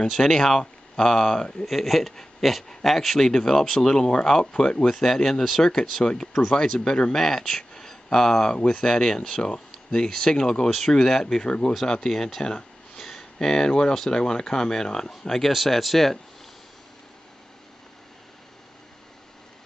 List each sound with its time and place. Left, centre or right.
0.1 s speech: centre
1.7 s speech: centre
3.2 s speech: centre
4.8 s speech: centre
7.2 s speech: centre
10.0 s speech: centre
12.9 s a sound: centre
14.1 s speech: left
15.4 s speech: centre